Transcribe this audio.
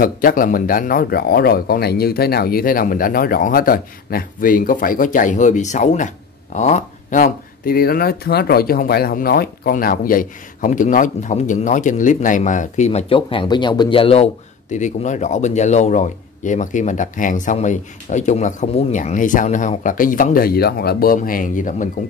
Thực chất là mình đã nói rõ rồi, con này như thế nào như thế nào mình đã nói rõ hết rồi nè. Viền có phải có chày hơi bị xấu nè, đó, thấy không? Thì nó nói hết rồi chứ không phải là không nói. Con nào cũng vậy, không những nói trên clip này mà khi mà chốt hàng với nhau bên Zalo thì cũng nói rõ bên Zalo rồi. Vậy mà khi mà đặt hàng xong thì nói chung là không muốn nhận hay sao nữa, hoặc là cái vấn đề gì đó, hoặc là bơm hàng gì đó, mình cũng.